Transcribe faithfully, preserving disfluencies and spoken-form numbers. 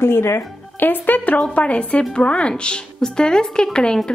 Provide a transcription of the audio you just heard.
Glitter. Este troll parece brunch. ¿Ustedes qué creen?